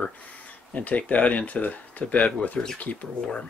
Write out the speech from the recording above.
And take that into bed with her to keep her warm.